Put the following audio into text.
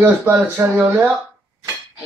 Goes Balotelli on now.